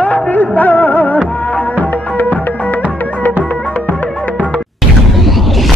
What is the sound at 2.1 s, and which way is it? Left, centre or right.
Music, left.